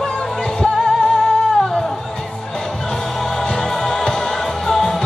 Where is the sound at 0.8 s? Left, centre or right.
Left.